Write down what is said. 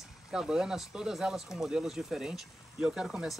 Cabanas, todas elas com modelos diferentes. E eu quero começar.